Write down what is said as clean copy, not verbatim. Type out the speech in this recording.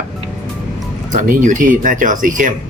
ตอนนี้อยู่ที่หน้าจอสีเข้ม